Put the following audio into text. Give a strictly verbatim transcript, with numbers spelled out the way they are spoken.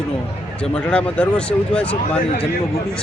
જે મઢડામાં દર વર્ષે ઉજવાય છે, માની જન્મભૂમિ છે.